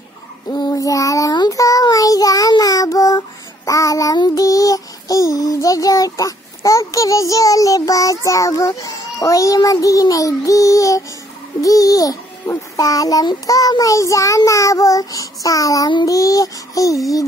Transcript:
সালাম তোমায় জানাবো, সালাম দিয়ে এই রোজটা চোখের জলে বাঁচাবো। ওই মদিনায় দিয়ে দিয়ে সালাম তোমায় জানাবো, সালাম দিয়ে এই।